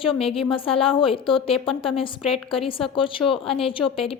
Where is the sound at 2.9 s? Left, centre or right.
Centre.